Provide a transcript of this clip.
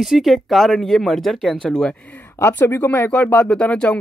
इसी के कारण ये मर्जर कैंसिल हुआ है। आप सभी को मैं एक और बात बताना चाहूँगा।